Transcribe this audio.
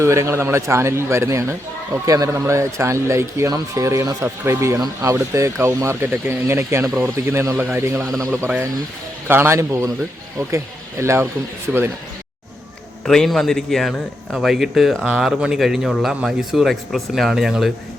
വിവരങ്ങൾ നമ്മുടെ ചാനലിൽ വരുന്നതാണ്. ഓക്കെ, അന്നേരം നമ്മളെ ചാനൽ ലൈക്ക് ചെയ്യണം, ഷെയർ ചെയ്യണം, സബ്സ്ക്രൈബ് ചെയ്യണം. അവിടുത്തെ കൗ മാർക്കറ്റൊക്കെ എങ്ങനെയൊക്കെയാണ് പ്രവർത്തിക്കുന്നത് എന്നുള്ള കാര്യങ്ങളാണ് നമ്മൾ പറയാനും കാണാനും പോകുന്നത്. ഓക്കെ, എല്ലാവർക്കും ശുഭദിനം. ട്രെയിൻ വന്നിരിക്കുകയാണ്. വൈകിട്ട് 6 മണി കഴിഞ്ഞുള്ള മൈസൂർ എക്സ്പ്രസ്സിനാണ് ഞങ്ങൾ.